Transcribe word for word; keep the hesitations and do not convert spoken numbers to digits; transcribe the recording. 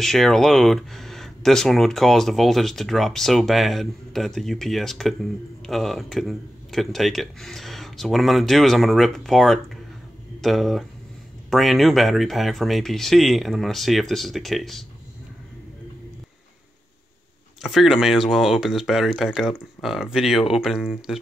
Share a load, this one would cause the voltage to drop so bad that the U P S couldn't uh, couldn't couldn't take it. So what I'm gonna do is I'm gonna rip apart the brand new battery pack from A P C, and I'm gonna see if this is the case. I figured I may as well open this battery pack up. Uh, video opening this